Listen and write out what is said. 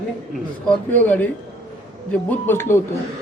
Scorpio गाडी जे भूत बसलं होतं.